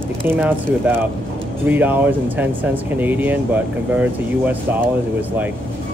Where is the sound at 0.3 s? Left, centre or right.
Centre.